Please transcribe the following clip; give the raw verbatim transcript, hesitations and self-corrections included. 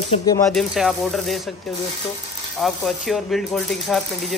WhatsApp के माध्यम से आप ऑर्डर दे सकते हो दोस्तों। आपको अच्छी और बिल्ड क्वालिटी के साथ में डीजे।